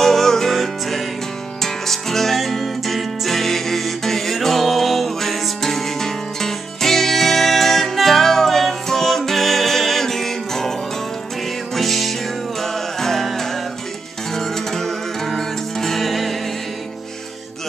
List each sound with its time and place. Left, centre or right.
0.0 s music: centre
11.7 s music: centre